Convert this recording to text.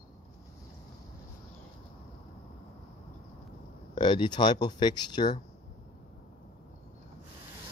The type of fixture.